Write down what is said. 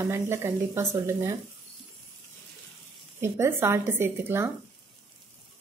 கமெண்டில் கண்டிப்பாக சொல்லுங்கள். இப்போ சால்ட்டு சேர்த்துக்கலாம்.